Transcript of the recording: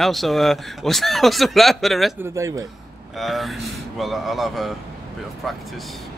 So what's the plan for the rest of the day, mate? Well, I'll have a bit of practice.